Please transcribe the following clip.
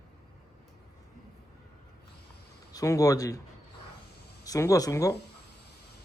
સુંગો હજી, સુંગો સુંગો.